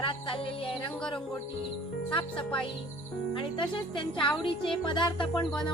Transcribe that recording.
घरात चाललेली आहे रंगरंगोटी, साफसफाई आणि तसेच त्यांच्या आवडीचे पदार्थ पण.